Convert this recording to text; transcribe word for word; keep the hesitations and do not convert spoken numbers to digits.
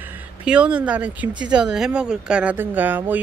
비 오는 날은 김치전을 해 먹을까라든가 뭐.